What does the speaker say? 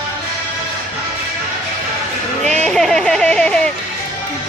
Yeah.